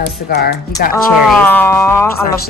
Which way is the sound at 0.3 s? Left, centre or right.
Left.